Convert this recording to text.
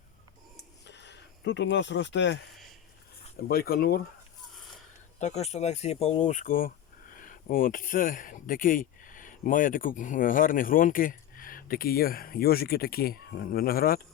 Тут у нас росте байконур, також селекції Павловського. От, це такий, має таку гарні гронки, такі є йожики, такі виноград.